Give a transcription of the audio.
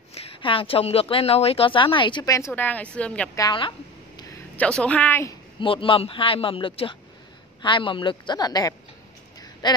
Hàng trồng được nên nó mới có giá này, chứ Pensoda ngày xưa em nhập cao lắm. Chậu số 2, một mầm, hai mầm lực chưa? Hai mầm lực rất là đẹp. Đây.